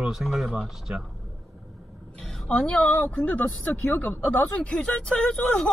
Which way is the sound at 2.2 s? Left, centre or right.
Centre.